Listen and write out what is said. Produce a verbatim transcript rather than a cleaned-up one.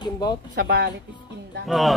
Kimbot. Sa balit iskinda. Oh.